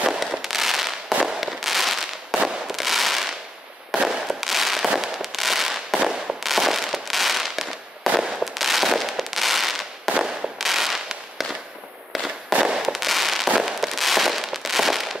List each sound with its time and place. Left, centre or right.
0.2 s fireworks: centre
12.5 s fireworks: centre
12.8 s fireworks: centre